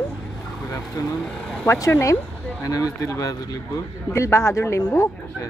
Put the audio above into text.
Good afternoon. What's your name? My name is Dil Bahadur Limbu. Dil Bahadur Limbu. Yes.